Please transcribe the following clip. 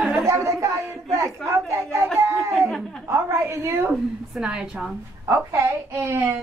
Is that what they call you in the back? Okay. All right, and you? Sanaya Chung. Okay, and